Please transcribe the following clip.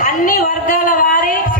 అన్ని వర్గాల వారి.